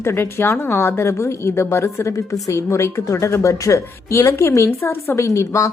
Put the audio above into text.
தொடர்ச்சியான ஆதரவு இந்த மறுசீரமைப்பு செயல்முறைக்கு தொடரும் என்று இலங்கை மின்சார சபை நிர்வாக